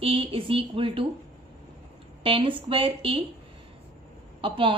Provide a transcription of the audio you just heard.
A is equal to tan square A upon.